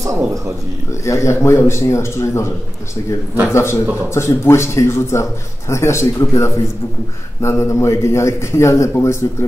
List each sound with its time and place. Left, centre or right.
1.0 s a man's voice: left